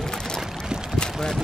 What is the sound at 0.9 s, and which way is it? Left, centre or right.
Vehicle, left.